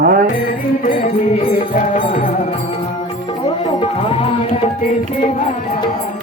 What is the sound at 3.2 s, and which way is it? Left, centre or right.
Speech, left.